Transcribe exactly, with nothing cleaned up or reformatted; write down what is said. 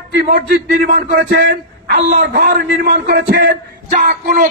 একটি মসজিদ নির্মাণ করেছেন, আল্লাহর ঘর নির্মাণ করেছেন, যা কোনো।